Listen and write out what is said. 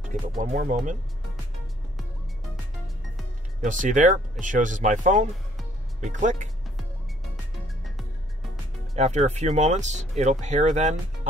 Give it one more moment. You'll see there, it shows as my phone. We click. After a few moments, it'll pair then.